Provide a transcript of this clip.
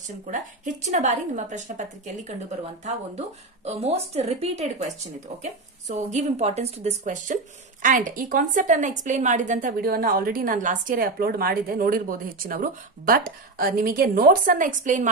ಕೂಡ ಹೆಚ್ಚಿನ ಬಾರಿ ನಿಮ್ಮ ಪ್ರಶ್ನೆ ಪತ್ರಿಕೆಯಲ್ಲಿ ಕಂಡು ಬರುವಂತಹ ಒಂದು most repeated question ಇದು. Okay, so give importance to this question. And ಈ ಕಾನ್ಸೆಪ್ಟ್ ಅನ್ನ ಎಕ್ಸ್ಪ್ಲೈನ್ ಮಾಡಿದಂತ ವಿಡಿಯೋನ ಆಲ್ರೆಡಿ ನಾನು last year upload ಮಾಡಿದ್ದೆ, ನೋಡಿರ್ಬೋದು ಹೆಚ್ಚಿನವರು. ಬಟ್ ನಿಮಗೆ ನೋಟ್ಸ್ ಅನ್ನ ಎಕ್ಸ್ಪ್ಲೈನ್.